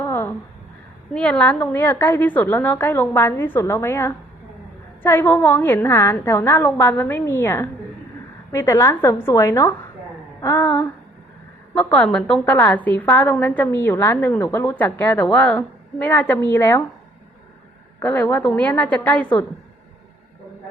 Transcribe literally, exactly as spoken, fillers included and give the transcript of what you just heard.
เนี่ยร้านตรงเนี้ยใกล้ที่สุดแล้วเนาะใกล้โรงพยาบาลที่สุดแล้วไหมอะ ใช่เพราะมองเห็นหาแถวหน้าโรงพยาบาลมันไม่มีอะ มีแต่ร้านเสริมสวยเนาะ อ่า เมื่อก่อนเหมือนตรงตลาดสีฟ้าตรงนั้นจะมีอยู่ร้านหนึ่งหนูก็รู้จักแกแต่ว่าไม่น่าจะมีแล้ว ก็เลยว่าตรงเนี้ยน่าจะใกล้สุด